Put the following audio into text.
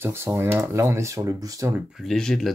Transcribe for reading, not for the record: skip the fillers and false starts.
Sans rien. Là, on est sur le booster le plus léger de la